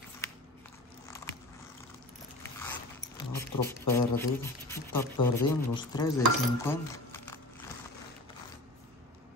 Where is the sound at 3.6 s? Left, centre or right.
Centre.